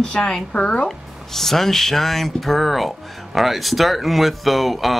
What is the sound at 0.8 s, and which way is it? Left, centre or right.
Speech, centre.